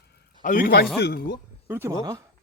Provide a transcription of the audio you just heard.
아, 왜 이렇게 맛있어요 그거? 왜 이렇게 많아?